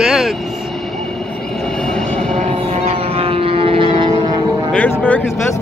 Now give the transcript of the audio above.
Ends. There's America's Best.